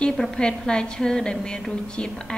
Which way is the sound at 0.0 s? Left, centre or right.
Centre.